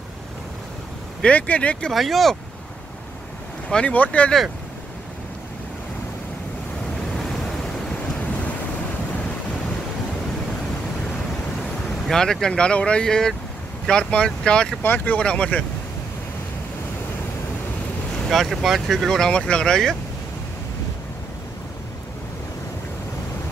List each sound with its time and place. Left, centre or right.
1.2 s speech: left
1.9 s speech: centre
3.6 s speech: left
7.2 s waves: centre
12.1 s speech: centre
14.8 s speech: left
15.1 s speech: centre
18.3 s speech: centre